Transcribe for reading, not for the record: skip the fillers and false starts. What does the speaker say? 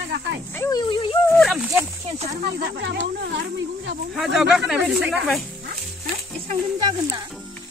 आयु आयु आयु रामजेन। आरो मैगं जाबावनो, आरो मैगं जाबावनो। हाजोआव गाखोनाय बायदिसो नांबाय। एसांदों जागोन ना?